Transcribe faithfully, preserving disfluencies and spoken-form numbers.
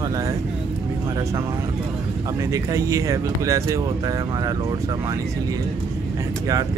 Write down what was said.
वाला है अभी हमारा सामान। आपने देखा ये है, बिल्कुल ऐसे होता है हमारा लोड सामान, इसीलिए एहतियात।